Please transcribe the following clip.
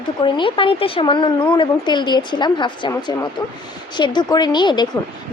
করে নিয়ে পানিতে সামান্য নুন এবং তেল দিয়েছিলাম হাফ চামচের মতো। সেদ্ধ করে নিয়ে দেখুন।